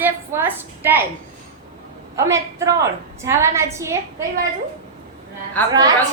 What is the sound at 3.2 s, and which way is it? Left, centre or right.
Speech, centre.